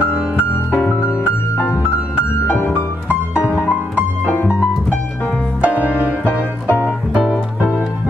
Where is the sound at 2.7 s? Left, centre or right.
Right.